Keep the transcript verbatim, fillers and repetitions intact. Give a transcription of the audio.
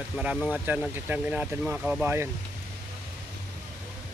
At marami nga dyan nagtitiyanggi natin mga kababayan.